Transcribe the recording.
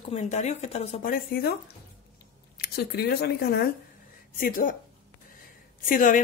Comentarios qué tal os ha parecido. Suscribiros a mi canal si todavía.